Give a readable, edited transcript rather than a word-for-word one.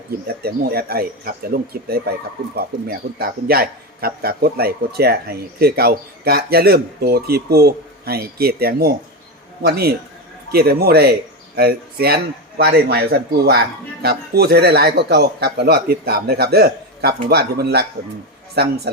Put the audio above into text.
ยิ้มแอดแตงโมแอดไอครับจะลงคลิปได้ไปครับคุณพ่อคุณแม่คุณตาคุณยายครับกะกดไลค์กดแชร์ให้คือเก่ากะอย่าลืมตัวที่ปูให้เกตแตงโม วันนี้เกตแตงโมได้ แสนว่าได้หน่อยสั่นปูว่าครับปูใช้ได้หลายก็เก่าครับก็รอติดตามนะครับเด้อครับหมู่บ้านที่มันรักผมสั่งส